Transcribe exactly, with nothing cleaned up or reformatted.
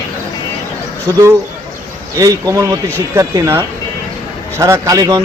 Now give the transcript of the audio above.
শুধু এই কোমলমতি শিক্ষার্থী না, সারা কালীগঞ্জ।